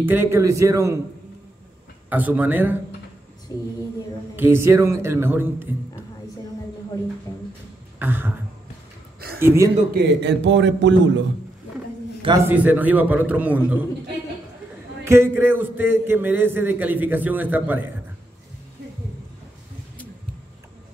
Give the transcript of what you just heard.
¿Cree que lo hicieron a su manera? Sí, dieron Que hicieron el mejor intento. Ajá, hicieron el mejor intento. Ajá. Y viendo que el pobre Pululo casi se nos iba para otro mundo, ¿qué cree usted que merece de calificación esta pareja?